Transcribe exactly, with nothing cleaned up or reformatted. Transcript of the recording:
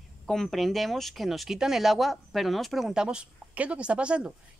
Comprendemos que nos quitan el agua, pero no nos preguntamos qué es lo que está pasando.